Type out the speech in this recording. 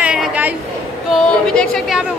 हैं गाइस। तो अभी देख सकते हैं यहाँ पे।